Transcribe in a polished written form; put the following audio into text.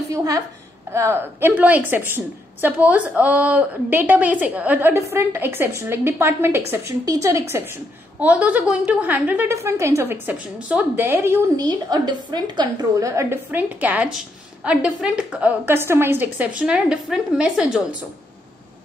If you have employee exception, suppose a database, a different exception like department exception, teacher exception, all those are going to handle the different kinds of exceptions. So there you need a different controller, a different catch, a different customized exception and a different message also.